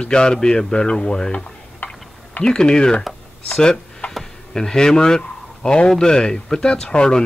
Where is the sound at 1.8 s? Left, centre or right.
Left.